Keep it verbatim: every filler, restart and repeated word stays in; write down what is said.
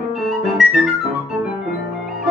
(no speech)